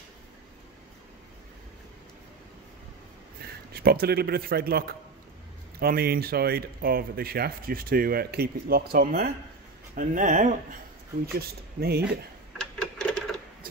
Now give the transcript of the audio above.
Just popped a little bit of threadlock on the inside of the shaft just to keep it locked on there. And now we just need to